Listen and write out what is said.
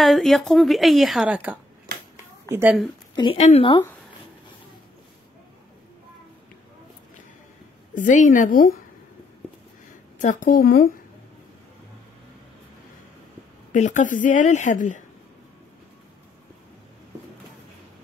يقوم بأي حركة. إذن لأن زينب تقوم بالقفز على الحبل.